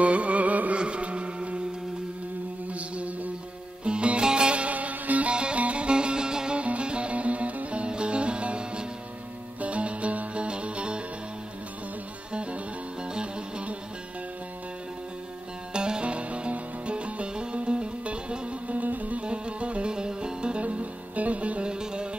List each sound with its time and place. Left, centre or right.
0.0 s music: right
0.7 s music: right
2.7 s mantra: right
3.8 s music: right
5.3 s music: right
12.3 s music: right
15.7 s music: right
18.7 s music: right
19.2 s music: right
20.6 s music: right